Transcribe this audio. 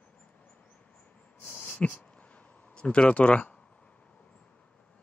Температура.